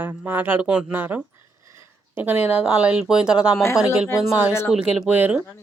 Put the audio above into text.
మాట్లాడుకుంటున్నారు. ఇంకా నేను అలా వెళ్ళిపోయిన తర్వాత అమ్మమ్మ పనికి వెళ్ళిపోయింది, మామయ్య స్కూల్కి వెళ్ళిపోయారు.